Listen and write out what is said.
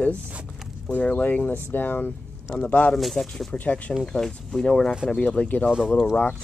We are laying this down on the bottom as extra protection because we know we're not going to be able to get all the little rocks.